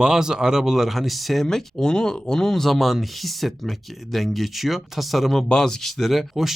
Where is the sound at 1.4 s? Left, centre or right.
Centre.